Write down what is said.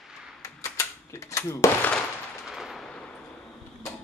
Get two.